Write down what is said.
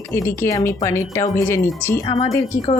এদিকে আমি পনিরটাও ভেজে নিচ্ছি। আমাদের কি